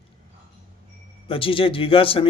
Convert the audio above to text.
પછી છે દ્વિઘાત.